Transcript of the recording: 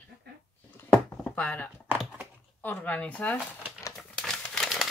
Para organizar.